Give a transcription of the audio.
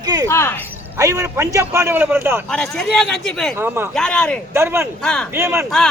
ஐவர் பஞ்ச பாண்டவர்கள் பிறந்தார். அட சரியாக 5 பேர். ஆமா. யார் யாரு? தர்மன், பீமன்,